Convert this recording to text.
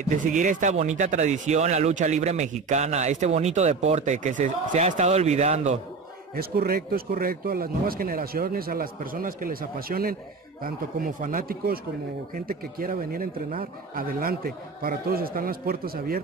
De seguir esta bonita tradición, la lucha libre mexicana, este bonito deporte que se ha estado olvidando. Es correcto, a las nuevas generaciones, a las personas que les apasionen, tanto como fanáticos como gente que quiera venir a entrenar, adelante, para todos están las puertas abiertas.